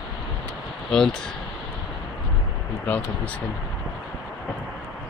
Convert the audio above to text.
Und ich brauche ein bisschen.